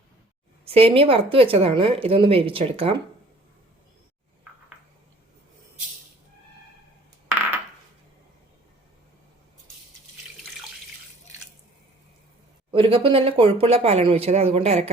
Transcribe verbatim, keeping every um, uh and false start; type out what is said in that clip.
സേമിയ വറുത്ത് വെച്ചതാണ്. ഇതൊന്ന് വേവിച്ചെടുക്കാം. ഒരു കപ്പ് നല്ല കൊഴുപ്പുള്ള പാലാണ് ഒഴിച്ചത്. അതുകൊണ്ട് അര.